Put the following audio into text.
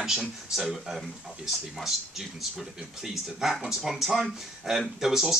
So obviously my students would have been pleased at that once upon a time. There was also